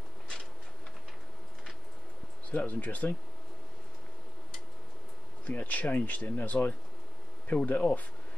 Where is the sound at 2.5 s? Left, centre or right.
Left.